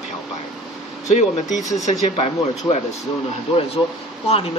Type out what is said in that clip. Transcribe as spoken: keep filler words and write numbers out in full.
漂白。所以我们第一次生鲜白木耳出来的时候呢，很多人说：哇，你们。